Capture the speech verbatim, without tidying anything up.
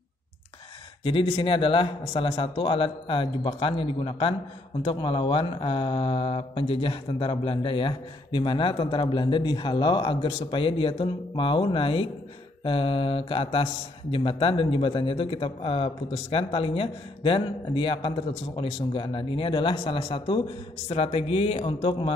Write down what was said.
Jadi di sini adalah salah satu alat uh, jebakan yang digunakan untuk melawan uh, penjajah tentara Belanda ya, di mana tentara Belanda dihalau agar supaya dia tuh mau naik uh, ke atas jembatan, dan jembatannya itu kita uh, putuskan talinya dan dia akan tertusuk oleh sungga. Nah, ini adalah salah satu strategi untuk.